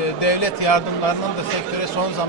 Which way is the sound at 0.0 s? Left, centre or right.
Left.